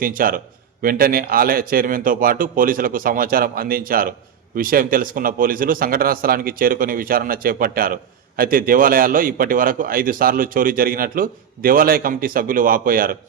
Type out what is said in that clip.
గుర్తించారు. వెంటనే ఆలయ చైర్మన్తో పాటు పోలీసులకు సమాచారం అందించారు. విషయం తెలుసుకున్న పోలీసులు సంఘటనా స్థలానికి చేరుకుని విచారణ చేపట్టారు. అయితే దేవాలయాల్లో ఇప్పటి వరకు 5 సార్లు చోరీ జరిగినట్లు దేవాలయ కమిటీ సభ్యులు వాపోయారు.